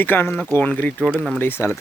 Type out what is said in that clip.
ഈ കാണുന്ന concrete road നമ്മുടെ ഈ സ്ഥലത്ത്.